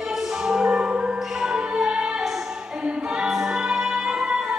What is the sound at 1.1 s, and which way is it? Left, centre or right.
Music, centre.